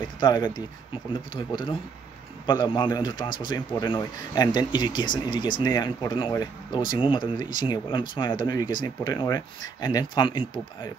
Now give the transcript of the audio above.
ꯂꯩꯇ ꯇꯥꯔꯒꯗꯤ ꯃꯐꯝꯗ ꯄꯨꯊꯣꯛꯏ ꯄꯣꯠꯇꯣ ꯑꯗꯨꯝ ꯄꯠꯂ ꯃꯥꯡꯗꯣꯏꯅꯤ꯫ ꯑꯗꯨ ꯇ꯭ꯔꯥꯟꯁꯄꯣꯔꯠꯁꯨ ꯏꯝꯄꯣꯔꯇꯦꯟ ꯑꯣꯏ꯫ And then irrigation, ꯏꯔꯤꯒꯦꯁꯟꯅ ꯌꯥꯝ ꯏꯝꯄꯣꯔꯇꯦꯟ ꯑꯣꯏꯔꯦ꯫ ꯂꯧꯎ ꯁꯤꯡꯎ ꯃꯇꯝꯗꯗꯤ ꯏꯁꯤꯡ ꯍꯦꯛ ꯋꯥꯠꯍꯟꯕ ꯁꯨꯡꯌꯥ ꯌꯥꯗꯕꯅꯤꯅ ꯏꯔꯤꯒꯦꯁꯟ ꯏꯝꯄꯣꯔꯇꯦꯟ ꯑꯣꯏꯔꯦ꯫ And then farm input ꯍꯥꯏꯔꯦ꯫